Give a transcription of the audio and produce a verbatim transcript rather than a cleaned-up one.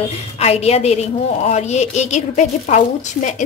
Idea दे रही हूँ। और ये एक एक रुपए के पाउच मैं।